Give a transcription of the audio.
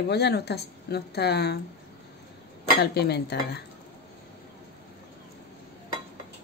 Cebolla no está salpimentada.